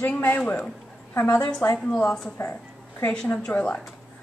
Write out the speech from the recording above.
Jingmei Wu, Her Mother's Life and the Loss of Her, Creation of Joy Luck.